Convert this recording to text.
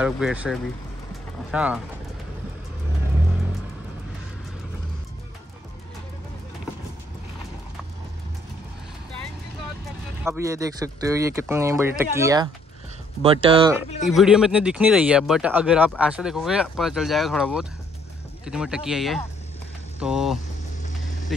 Gate से भी। अच्छा, अब ये देख सकते हो ये कितनी बड़ी टक्की है, बट वीडियो में इतनी दिख नहीं रही है, बट अगर आप ऐसे देखोगे पता चल जाएगा थोड़ा बहुत कितनी बड़ी टक्की है ये। तो।